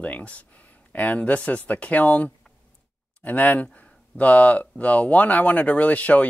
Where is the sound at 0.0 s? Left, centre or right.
Left.